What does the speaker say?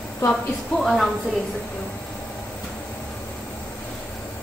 तो आप इसको आराम से ले सकते हो।